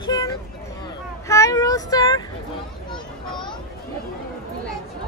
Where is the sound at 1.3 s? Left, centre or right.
Centre.